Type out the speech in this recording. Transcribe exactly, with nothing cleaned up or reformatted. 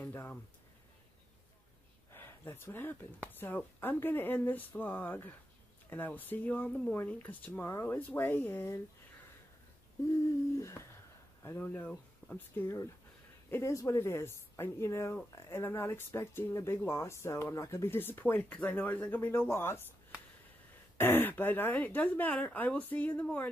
And, um, that's what happened. So I'm gonna end this vlog, and I will see you all in the morning, 'cause tomorrow is weigh-in. I don't know. I'm scared. It is what it is. I, you know, and I'm not expecting a big loss, so I'm not gonna be disappointed, 'cause I know there's not gonna be no loss. But I, it doesn't matter. I will see you in the morning.